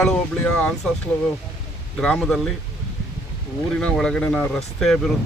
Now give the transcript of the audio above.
ಹೋಬಳಿಯ ಆನ್ಸಾಸ್ಲು ಗ್ರಾಮದಲ್ಲಿ ಊರಿನ ಒಳಗಡೆನ ರಸ್ತೆ ಅಭಿವೃದ್ಧಿ.